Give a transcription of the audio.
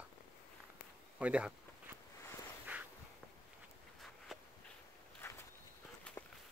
おいで。